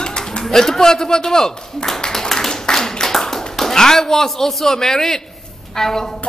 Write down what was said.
Eh, tepuk, tepuk, tepuk. I was also married. I was.